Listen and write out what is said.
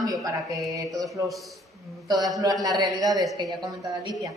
Para que todas las realidades que ya ha comentado Alicia.